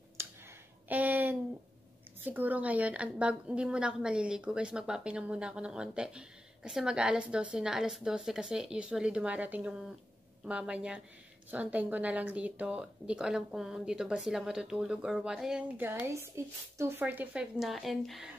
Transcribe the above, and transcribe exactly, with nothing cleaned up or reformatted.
And siguro ngayon, bag, hindi muna ako maliligo guys, magpapahinga muna ako ng onte. Kasi mag-aalas dose na, alas dose kasi usually dumarating yung mama niya. So, antayin ko na lang dito. Hindi ko alam kung dito ba sila matutulog or what. Ayan guys, it's two forty-five na and